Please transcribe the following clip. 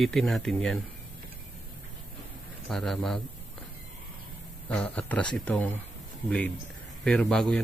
Itin natin yan para mag atras itong blade. Pero bago yan